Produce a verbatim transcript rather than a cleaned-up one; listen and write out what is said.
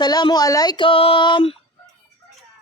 Assalamualaikum.